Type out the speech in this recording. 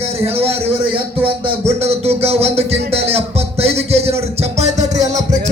ಹೆಳವಾರ್ ಇವರು ಎತ್ತುವಂತ ಗುಂಡದ ತೂಕ 1 quintal 75 KG ನೋಡ್ರಿ. ಚಪ್ಪಾಳೆ ತಟ್ರಿ ಎಲ್ಲ ಪ್ರೇಕ್ಷಕ.